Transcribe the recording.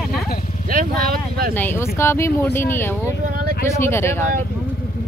नहीं, उसका अभी मूड ही नहीं है, वो कुछ नहीं करेगा अभी।